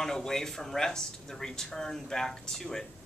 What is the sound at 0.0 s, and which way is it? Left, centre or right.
Speech, centre.